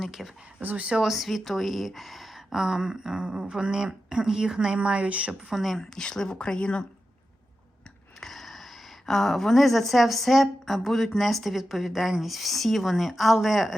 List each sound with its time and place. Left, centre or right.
0.2 s a woman's voice: centre
0.6 s speech: right
1.0 s a woman's voice: centre
2.6 s speech: centre
4.8 s speech: right
5.3 s speech: centre
5.6 s a woman's voice: centre
6.0 s speech: centre
8.2 s a sound: centre
9.0 s a woman's voice: centre